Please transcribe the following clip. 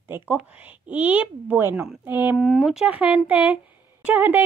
Mixteco. Y bueno, mucha gente.